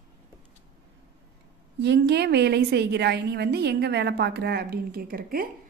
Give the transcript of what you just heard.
எங்கே வேலை செய்கிறாய்? நீ வந்து எங்கே வேலை பார்க்குற அப்படின்னு கேட்குறக்கு.